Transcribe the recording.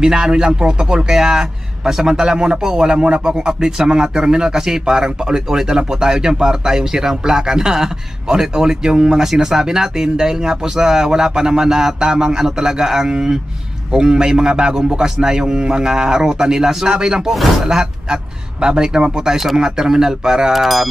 Binano nilang protocol. Kaya pansamantala muna po, wala muna po akong update sa mga terminal kasi parang paulit-ulit na lang po tayo dyan, para tayong sirang plaka na paulit-ulit yung mga sinasabi natin dahil nga po sa wala pa naman na tamang ano talaga ang kung may mga bagong bukas na yung mga ruta nila. So tabay lang po sa lahat at babalik naman po tayo sa mga terminal para